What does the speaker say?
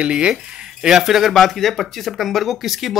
लिए, या फिर अगर बात की जाए 25 सितंबर को किसकी